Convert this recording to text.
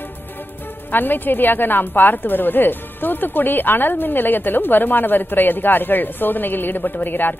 அண்மைச் செய்தியாக நாம் பார்த்து வருவது தூத்துக்குடி அனல் மின் நிலையத்திலும் வருமான வரித்துறை அதிகாரிகள் சோதனையில் ஈடுபட்டு வருகிறார்கள்.